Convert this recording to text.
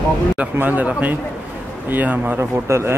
रहमान रहीम। ये हमारा होटल है।